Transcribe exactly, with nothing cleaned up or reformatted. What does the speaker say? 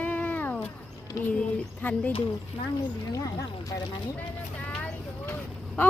ว ดีทันได้ดู นั่งนี่ดีง่ายนั่งไปประมาณนี้ อ๋อ